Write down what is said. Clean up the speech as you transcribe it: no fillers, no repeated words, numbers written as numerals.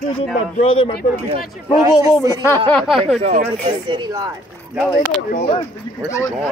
My brother. Boom, boom, boom. I think so. It's a city lot. No, it was, but you could go.